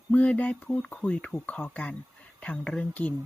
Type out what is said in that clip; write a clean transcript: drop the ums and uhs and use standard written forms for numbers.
เมื่อได้พูดคุยถูกคอกัน ทั้งเรื่องกิน